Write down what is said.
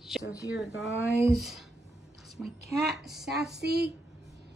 So here, guys, it's my cat, Sassy.